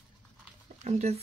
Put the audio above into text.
I'm just